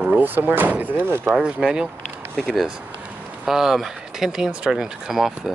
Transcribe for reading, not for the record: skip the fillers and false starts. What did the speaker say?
Rule somewhere? Is it in the driver's manual? I think it is. Tinting starting to come off the